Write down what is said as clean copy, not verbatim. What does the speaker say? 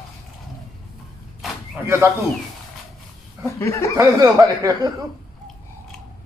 Tinggal satu. Macam mana kita dapat dia?